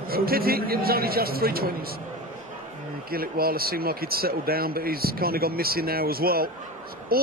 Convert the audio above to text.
Pity it was only just 320s. Yeah, Gilitwala seemed like he'd settled down, but he's kind of gone missing now as well.